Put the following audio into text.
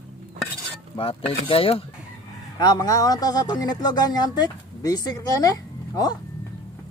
Batay gid kayo. Ah, mga una ta sa atong initlogan nga antik. Basic kay ni. Oh.